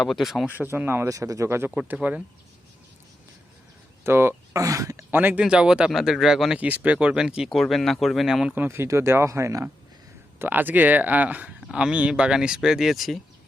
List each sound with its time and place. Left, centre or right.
0.0 s speech: centre
0.4 s speech: right
0.7 s speech: right
1.0 s speech: right
1.5 s speech: right
1.9 s speech: centre
4.0 s speech: right
4.5 s speech: right
5.1 s speech: right
5.4 s speech: centre
6.6 s speech: centre
7.5 s speech: centre
8.5 s speech: right
10.3 s speech: right; by 13.1 s centre